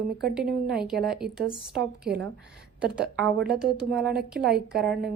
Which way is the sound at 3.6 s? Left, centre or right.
Centre.